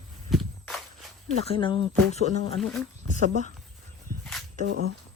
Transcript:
Laki ng puso ng ano, oh, saba. Ito, oh.